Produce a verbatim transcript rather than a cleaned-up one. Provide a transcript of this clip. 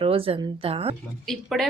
రోజంతా. ఇప్పుడే.